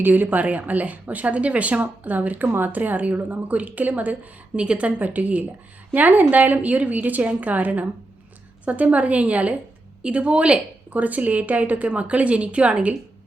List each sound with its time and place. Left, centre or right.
0.0 s a woman's voice: right
10.9 s a woman's voice: right